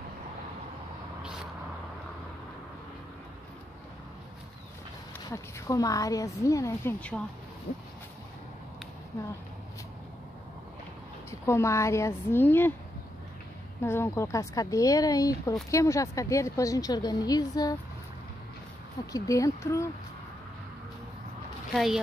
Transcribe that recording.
Aqui ficou uma areazinha, né, gente, ó. Ó. Ficou uma areazinha. Nós vamos colocar as cadeiras aí. Coloquemos já as cadeiras, depois a gente organiza. Aqui dentro. Tá aí.